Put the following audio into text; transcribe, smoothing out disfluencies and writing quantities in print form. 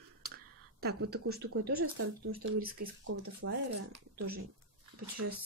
Так, вот такую штуку я тоже оставлю, потому что вырезка из какого-то флаера тоже.